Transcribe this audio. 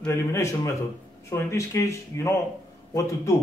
The elimination method. So in this case, you know what to do.